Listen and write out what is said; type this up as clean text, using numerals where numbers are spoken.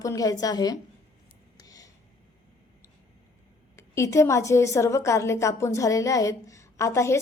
कापून घ्यायचं आहे. इथे माझे सर्व कारले कापून झालेले आहेत. आता हे.